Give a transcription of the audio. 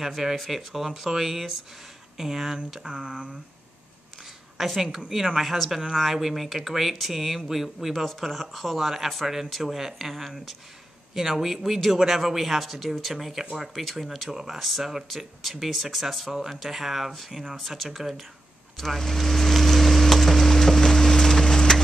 Have very faithful employees, and I think, you know, my husband and I, we make a great team. We both put a whole lot of effort into it, and, you know, we do whatever we have to do to make it work between the two of us. So to be successful and to have, you know, such a good thriving business.